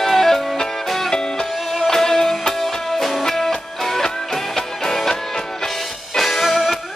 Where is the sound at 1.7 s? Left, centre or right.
Centre.